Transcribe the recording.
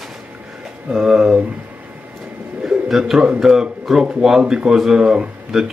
The crop wall, because the